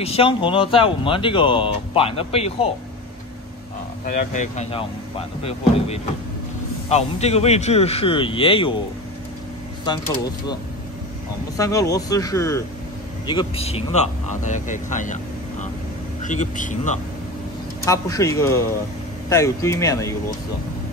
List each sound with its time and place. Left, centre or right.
0.0 s speech: left
4.0 s speech: left
11.5 s speech: centre
16.2 s speech: left
17.8 s speech: centre